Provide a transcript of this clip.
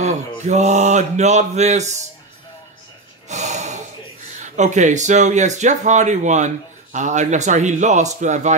Oh, God, not this. Okay, so yes, Jeff Hardy won. No, sorry, he lost via